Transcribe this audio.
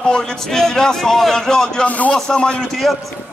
Borgerligt styre så har vi en rödgrön-rosa majoritet.